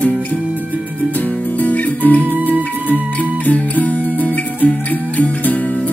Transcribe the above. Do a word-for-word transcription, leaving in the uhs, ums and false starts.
(no speech)